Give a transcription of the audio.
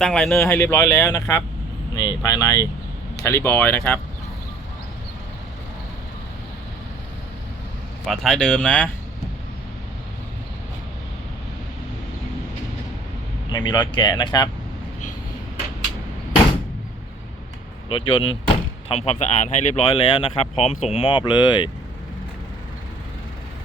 ตั้ง liner ให้เรียบร้อยแล้วนะครับ นี่ภายในแคลิบอยนะครับ ฝาท้ายเดิมนะ ไม่มีรอยแกะนะครับ รถยนต์ทำความสะอาดให้เรียบร้อยแล้วนะครับ พร้อมส่งมอบเลย